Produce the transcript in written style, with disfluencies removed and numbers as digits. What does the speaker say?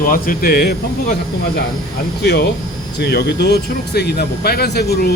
놓았을 때 펌프가 작동하지 않고요. 지금 여기도 초록색이나 뭐 빨간색으로.